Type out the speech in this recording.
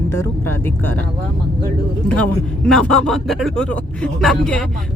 ಬಂದರು ಪ್ರಾಧಿಕಾರ. ನವಮಂಗಳೂರು. ನವಮಂಗಳೂರು ನನಗೆ.